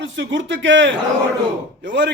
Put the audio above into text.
గుర్తుకే. ఎవరి?